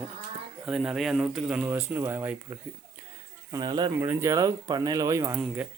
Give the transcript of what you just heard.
அது நிறையா 100க்கு 90% வாய்ப்பு இருக்குது. அதனால் முடிஞ்ச அளவுக்கு பண்ணையில் போய் வாங்குங்க.